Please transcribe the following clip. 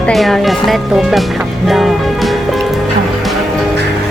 แต่เราอยากได้โต๊ะแบบพับได้